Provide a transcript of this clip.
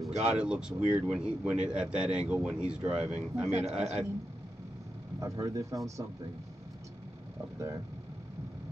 God, it looks weird when it at that angle when he's driving. I mean, What's that supposed to mean? I've heard they found something up there.